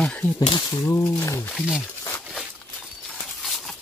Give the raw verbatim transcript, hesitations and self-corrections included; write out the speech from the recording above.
Khi cái nó phụ thế này.